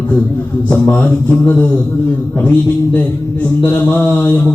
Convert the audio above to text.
സമ്മാനിക്കുന്നത്. ഹബീബിന്റെ സുന്ദരമായ.